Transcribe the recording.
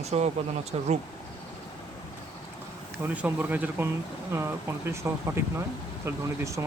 উপাদান হচ্ছে রূপ। ধ্বনি সম্পর্কে নিচের কোনটি সঠিক নয়? তাহলে ধ্বনি দৃশ্যমান।